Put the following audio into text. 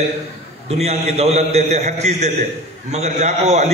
दुनिया की दौलत देते, हर चीज़ देते, मगर जाको अली।